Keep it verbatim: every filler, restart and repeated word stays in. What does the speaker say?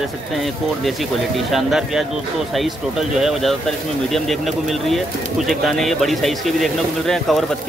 दे सकते हैं एक और देसी क्वालिटी शानदार प्याज दोस्तों। साइज़ टोटल जो है वो ज़्यादातर इसमें मीडियम देखने को मिल रही है, कुछ एक दाने ये बड़ी साइज़ के भी देखने को मिल रहे हैं। कवर पत्ती।